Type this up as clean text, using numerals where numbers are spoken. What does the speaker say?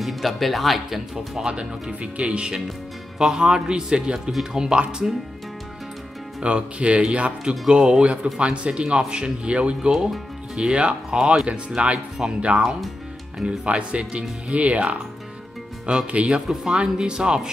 Hit the bell icon for further notification. For hard reset, you have to hit home button. Okay, you have to find setting option. Here we go. Here, or you can slide from down and you'll find setting here. Okay, you have to find this option.